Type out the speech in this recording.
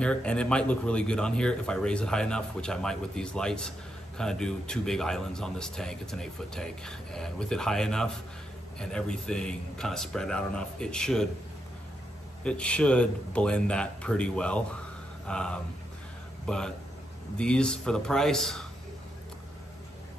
Here, and it might look really good on here if I raise it high enough, which I might with these lights. Kind of do two big islands on this tank. It's an 8-foot tank, and with it high enough and everything kind of spread out enough, it should blend that pretty well. But these, for the price,